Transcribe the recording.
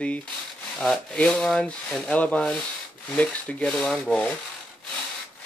The ailerons and elevons mixed together on roll.